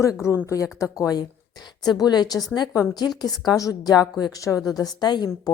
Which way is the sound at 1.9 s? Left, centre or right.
Left.